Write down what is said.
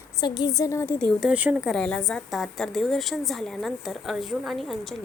सगळीजणं आधी देवदर्शन करायला जातात. तर देवदर्शन झाल्यानंतर अर्जुन आणि अंजली.